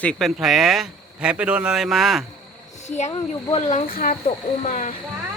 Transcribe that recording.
สิกเป็นแผล แผลไปโดนอะไรมา เขียงอยู่บนหลังคาตกลงมา